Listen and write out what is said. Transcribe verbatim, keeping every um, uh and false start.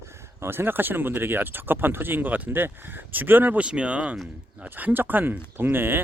어, 생각하시는 분들에게 아주 적합한 토지인 것 같은데, 주변을 보시면 아주 한적한 동네에.